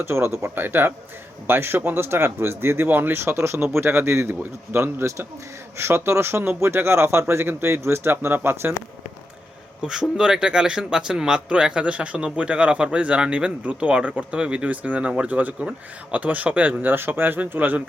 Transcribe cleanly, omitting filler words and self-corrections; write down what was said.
চওড়া দোপাট্টা। এটা 2250 টাকার ড্রেস দিয়ে দিব অনলি 1790 টাকা দিয়ে দিব। একটু ধরেন ড্রেসটা 1790 টাকার অফার প্রাইসে কিন্তু এই ড্রেসটা আপনারা পাচ্ছেন। খুব সুন্দর একটা কালেকশন পাচ্ছেন মাত্র 1790 টাকার অফার প্রাইসে। যারা নেবেন দ্রুত অর্ডার করতে হবে, ভিডিও স্ক্রিনের নাম্বার যোগাযোগ করবেন অথবা শপে আসবেন। যারা শপে আসবেন চলে আসবেন।